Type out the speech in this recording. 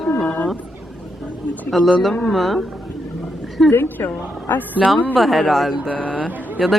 Mı? Alalım mı? Renk o. Ay, Lamba herhalde. Ya da